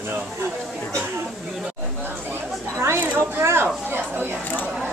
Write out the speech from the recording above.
No. Brian, help her out.